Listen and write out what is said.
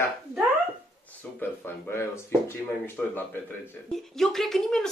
Da? Super fain, băi, o să fim cei mai mișto de la petrecere. Eu cred că nimeni nu.